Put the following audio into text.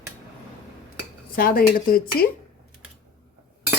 சாதம் எடுத்து வச்சு.